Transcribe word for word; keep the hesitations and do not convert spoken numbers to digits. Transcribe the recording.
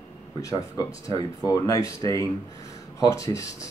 Which I forgot to tell you before, no steam, hottest.